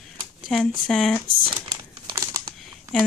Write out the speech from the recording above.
10 cents. And